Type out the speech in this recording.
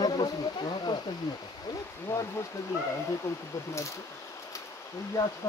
ውሃ እኮ እስከዚህ ይመጣል። ውሃ አልፎ እስከዚህ ይመጣል። አንተ የቆምክበትን አልፎ።